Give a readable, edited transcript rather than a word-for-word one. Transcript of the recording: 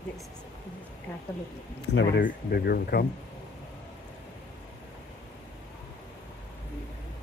This is Catholic. No, but have you ever come?